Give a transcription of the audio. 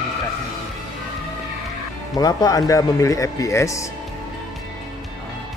Administrasi. Mengapa Anda memilih FBS?